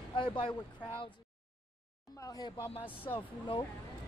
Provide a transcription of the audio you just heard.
Everybody with crowds. I'm out here by myself, you know.